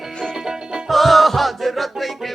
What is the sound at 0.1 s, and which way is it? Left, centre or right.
Music, left.